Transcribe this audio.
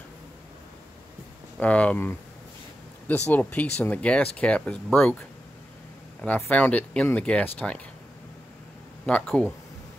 This little piece in the gas cap is broke, and I found it in the gas tank. Not cool.